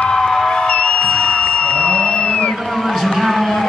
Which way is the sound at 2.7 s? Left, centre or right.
Centre.